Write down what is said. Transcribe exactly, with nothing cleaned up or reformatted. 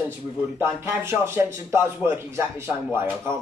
Sensor we've already done. Camshaft sensor does work exactly the same way. I can't